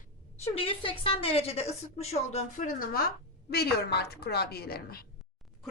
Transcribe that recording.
Şimdi 180 derecede ısıtmış olduğum fırınıma veriyorum artık kurabiyelerimi.